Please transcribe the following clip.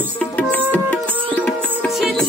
ছি।